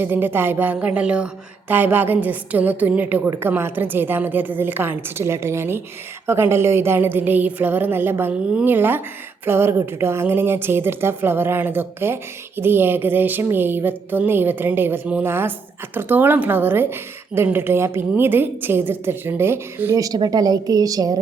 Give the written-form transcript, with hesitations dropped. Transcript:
ഇതിന്റെ തായ്ഭാഗം കണ്ടല്ലോ, തായ്ഭാഗം ജസ്റ്റ് ഒന്ന് തുന്നിട്ട് കൊടുക്കുക മാത്രം ചെയ്താൽ മതി. അത് ഇതിൽ കാണിച്ചിട്ടില്ല കേട്ടോ ഞാൻ. അപ്പോൾ കണ്ടല്ലോ, ഇതാണ് ഇതിന്റെ ഈ ഫ്ലവർ. നല്ല ഭംഗിയുള്ള ഫ്ലവർ കിട്ടും കേട്ടോ. അങ്ങനെ ഞാൻ ചെയ്തെടുത്ത ഫ്ലവറാണിതൊക്കെ. ഇത് ഏകദേശം 71, 72, 73 അത്രത്തോളം ഫ്ലവർ ഇതുണ്ട് കേട്ടോ. ഞാൻ പിന്നെ ഇത് ചെയ്തെടുത്തിട്ടുണ്ട്. വീഡിയോ ഇഷ്ടപ്പെട്ടാൽ ലൈക്ക് ചെയ്യുക, ഷെയർ.